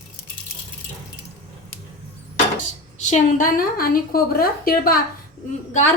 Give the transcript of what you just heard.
शेंगदाणं आणि खोबरं, तीळ गार.